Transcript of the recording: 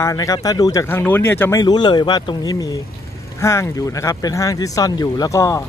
นะครับถ้าดูจากทางนู้นเนี่ยจะไม่รู้เลยว่าตรงนี้มี ห้างอยู่นะครับเป็นห้างที่ซ่อนอยู่แล้วก็